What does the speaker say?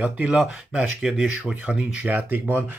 Attila. Más kérdés, hogy ha nincs játékban,